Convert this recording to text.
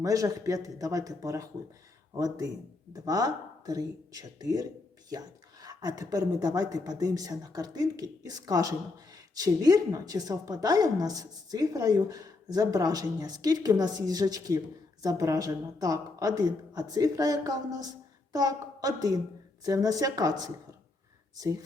Межах 5. Давайте порахуємо. 1, 2, 3, 4, 5. А тепер ми давайте подивимося на картинки і скажемо, чи вірно, чи совпадає в нас з цифрою зображення. Скільки в нас їжачків зображено? Так, 1. А цифра яка в нас? Так, 1. Це в нас яка цифра? Цифра.